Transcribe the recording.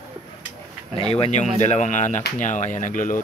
Naiwan yung dalawang anak niya. Ayan, nagluluto.